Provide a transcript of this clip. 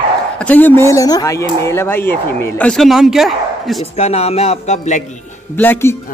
अच्छा ये मेल है ना? हाँ ये मेल है भाई, ये फीमेल है। इसका नाम क्या है? इसका नाम है आपका ब्लैकी। ब्लैकी।